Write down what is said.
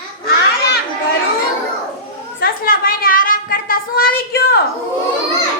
આરામ કરું. સસલાભાઈને આરામ કરતા શું આવી ગયો?